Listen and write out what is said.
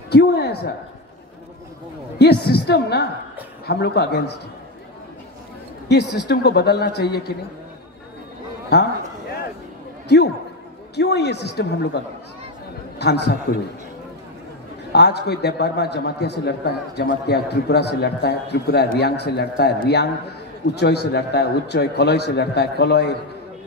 क्यों है ऐसा? ये सिस्टम ना हम लोग का अगेंस्ट है। ये सिस्टम को बदलना चाहिए कि नहीं? हाँ, क्यों क्यों ये सिस्टम हम लोग का अगेंस्ट? Thansa kwrwi. आज कोई देवबर्मा जमातिया से लड़ता है, जमातिया त्रिपुरा से लड़ता है, त्रिपुरा रियांग से लड़ता है, रियांग उच्चोई से लड़ता है, उच्चोई कलोई से लड़ता है, कलोई।